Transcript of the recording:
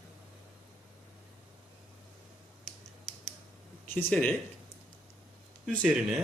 Keserek üzerine.